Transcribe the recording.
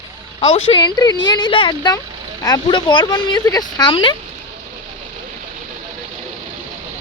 অবশ্যই এন্ট্রি নিয়ে নিল একদম পুরো বর্মন মিউজিকের সামনে।